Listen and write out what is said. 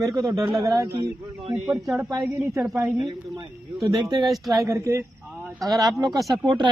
मेरे को तो डर लग रहा है कि ऊपर चढ़ पाएगी नहीं चढ़ पाएगी, तो देखते हैं गाइस ट्राई करके। अगर आप लोग का सपोर्ट।